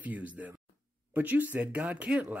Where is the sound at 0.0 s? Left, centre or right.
Right.